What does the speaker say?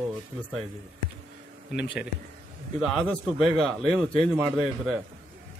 ತಿಳಿಸ್ತಾ ಇದ್ದೀವಿ. ಒಂದು ನಿಮಿಷ ಇರಿ. ಇದು ಆದಷ್ಟು ಬೇಗ ಲೈನು ಚೇಂಜ್ ಮಾಡದೇ ಇದ್ದರೆ.